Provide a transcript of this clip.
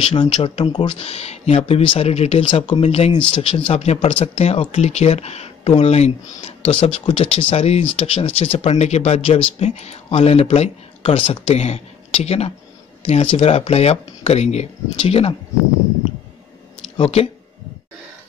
On short term course, यहाँ पे भी सारी डिटेल्स आपको मिल जाएंगी, इंस्ट्रक्शंस आप यहाँ पढ़ सकते हैं और click here to online. तो सब कुछ अच्छे सारी इंस्ट्रक्शन अच्छे से पढ़ने के बाद जो आप इस पर ऑनलाइन अप्लाई कर सकते हैं, ठीक है ना। तो यहाँ से फिर अप्लाई आप करेंगे, ठीक है ना, ओके।